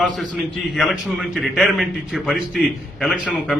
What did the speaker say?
Process నుంచి, election నుంచి retirement ఇచ్చే పరిస్థితి ఎలక్షన్.